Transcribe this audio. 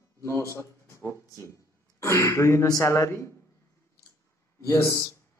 No, sir. Okay. Do you know salary? Yes.